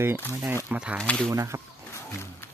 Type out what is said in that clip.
ไม่ได้มาถ่ายให้ดูนะครับ